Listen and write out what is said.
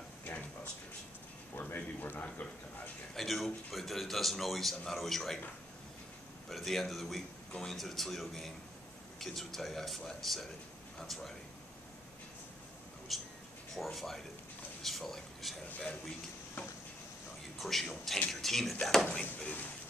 Gangbusters, or maybe we're not going to come out gangbusters. I do, but it doesn't always, I'm not always right. But at the end of the week, going into the Toledo game, the kids would tell you I flat said it on Friday. I was horrified. I just felt like we just had a bad week. And, you know, of course, you don't tank your team at that point, but it